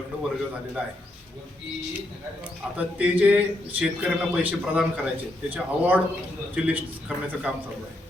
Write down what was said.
वर्ग झालेला आहे. आता ते जे शेतकऱ्यांना पैसे प्रदान करायचे, त्याचे अवॉर्डची लिस्ट करण्याचं काम चालू आहे.